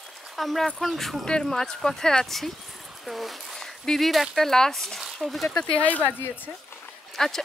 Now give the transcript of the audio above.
আমরা এখন শ্যুটের মাঝপথে আছি, তো দিদির একটা লাস্ট সৌভিক একটা তেহাই বাজিয়েছে। আচ্ছা।